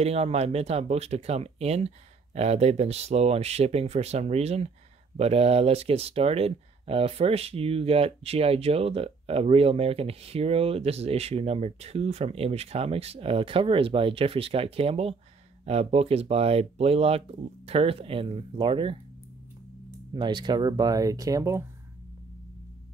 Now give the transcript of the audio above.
Waiting on my Midtown books to come in. They've been slow on shipping for some reason, but let's get started. First, you got G.I. Joe, the Real American Hero. This is issue number 2 from Image Comics. Cover is by Jeffrey Scott Campbell. Book is by Blaylock, Kurth, and Larter. Nice cover by Campbell.